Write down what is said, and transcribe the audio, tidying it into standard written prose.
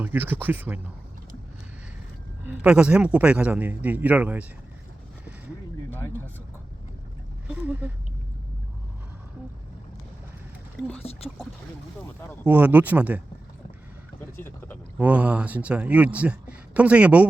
이렇게 클 수가 있나? 빨리 가서 해먹고 빨리 가자. 니 일하러 가야지. 물이 이제 많이 찼을 거. 우와, 진짜 크다. 우와, 놓치면 안 돼. 그래, 진짜 크다. 와, 진짜 이거 진짜 평생에 먹어.